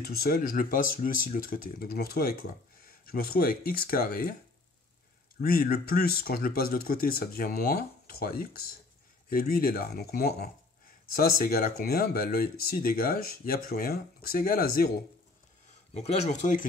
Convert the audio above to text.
Tout seul, je le passe lui aussi de l'autre côté. Donc je me retrouve avec quoi? Je me retrouve avec x carré. Lui, le plus, quand je le passe de l'autre côté, ça devient moins 3x. Et lui, il est là, donc moins 1. Ça, c'est égal à combien? Ben, s'il dégage, il n'y a plus rien. Donc c'est égal à 0. Donc là, je me retrouve avec une